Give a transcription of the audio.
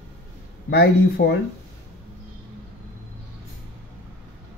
By default.